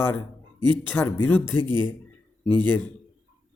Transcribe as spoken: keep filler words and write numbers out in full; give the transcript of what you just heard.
ইচ্ছার বিরুদ্ধে গিয়ে নিজের।